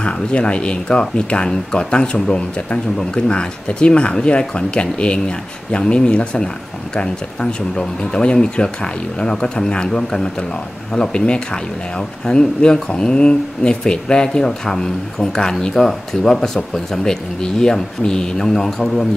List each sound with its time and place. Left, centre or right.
0.0 s speech: left
7.7 s speech: centre